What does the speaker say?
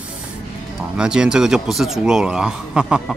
好，那今天这个就不是猪肉了啦。